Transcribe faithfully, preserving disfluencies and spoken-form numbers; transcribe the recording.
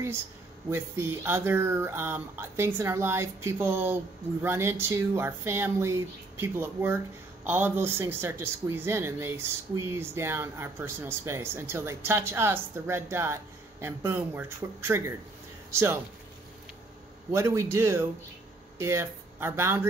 With the other um, things in our life, people we run into, our family, people at work, all of those things start to squeeze in, and they squeeze down our personal space until they touch us, the red dot, and boom, we're tr- triggered. So what do we do if our boundaries